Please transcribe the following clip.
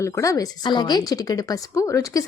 కూడా వేసేసుకోవాలి. అలాగే చిటికెడు పసుపు, రుచికి.